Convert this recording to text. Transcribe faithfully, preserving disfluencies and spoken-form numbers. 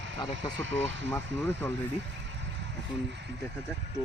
আর একটা ছোট মাছ নড়েছে অলরেডি, এখন দেখা যাক।